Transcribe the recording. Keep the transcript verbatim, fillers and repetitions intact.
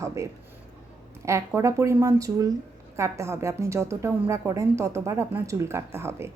হবে। এক কড়া পরিমাণ চুল কাটতে হবে। আপনি যতটা উমরা করেন ততবার আপনার চুল কাটতে হবে।